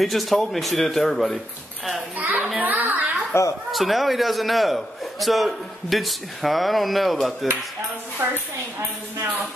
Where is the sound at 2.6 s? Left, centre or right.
Right.